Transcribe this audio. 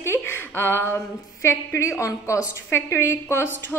কি? Factory on cost. Factory cost.